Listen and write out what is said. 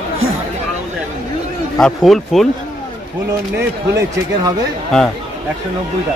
আর ফুল? ফুল ফুল নেই, ফুলে চেকের হবে। হ্যাঁ। 190 টাকা।